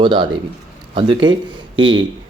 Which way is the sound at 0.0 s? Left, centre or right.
Centre.